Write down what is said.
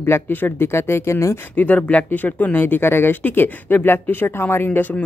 Black T shirt दिखाते हैं कि नहीं। तो इधर black T shirt तो नहीं दिखा रहेगा, ठीक है। तो black T shirt हमारे इंडिया में।